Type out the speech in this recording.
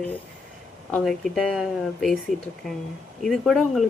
அவங்கக்கிட்ட பேசிகிட்ருக்கேங்க. இது கூட உங்களுக்கு.